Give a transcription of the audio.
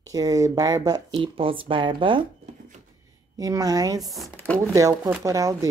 Que é barba e pós-barba. E mais o Del corporal dele.